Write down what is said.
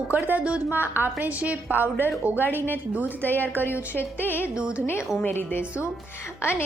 ઉકળતા દૂધમાં આપણે જે પાવડર ઓગાળીને દૂધ તૈયાર કર્યું છે તે દૂધને ઉમેરી દઈશું અને